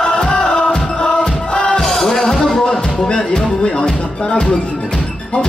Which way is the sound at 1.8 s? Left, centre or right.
Centre.